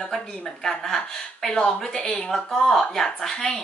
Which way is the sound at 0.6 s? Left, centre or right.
Centre.